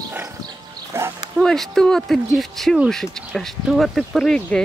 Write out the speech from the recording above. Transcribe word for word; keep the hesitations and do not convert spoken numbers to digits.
Ой, что ты, девчушечка, что ты прыгаешь?